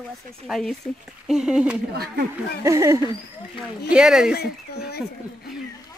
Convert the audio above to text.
Ahí sí. Quiere, dice.